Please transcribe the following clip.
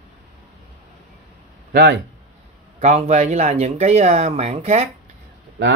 Rồi, còn về như là những cái mảng khác. Đó.